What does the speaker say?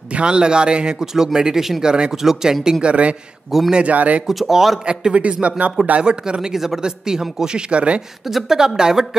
ध्यान लगा रहे हैं, कुछ लोग मेडिटेशन कर रहे हैं, कुछ लोग चैंटिंग कर रहे हैं, घूमने जा रहे हैं, कुछ और एक्टिविटीज़ में अपने आप को डाइवर्ट करने की ज़बरदस्ती हम कोशिश कर रहे हैं। तो जब तक आप डाइवर्ट